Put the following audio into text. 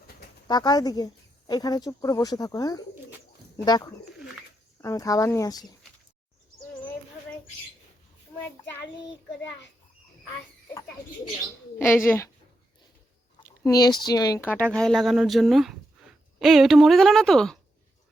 তাকায় দিকে, এইখানে চুপ করে বসে থাকো। হ্যাঁ দেখো আমি খাবার নিয়ে আসি। এইভাবে তোমার জালি করে আসতে চাইছিল। এই যে নিয়ে এসছি ওই কাটা ঘায়ে লাগানোর জন্য। এই ওইটা মরে গেল না তো?